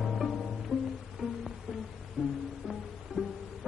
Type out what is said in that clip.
(no speech)